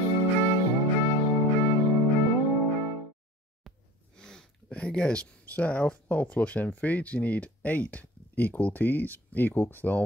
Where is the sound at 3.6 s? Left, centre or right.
Centre.